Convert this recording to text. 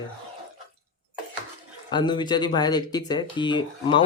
अनु बिचारी बाहेर एकटीच आहे ती. माऊ.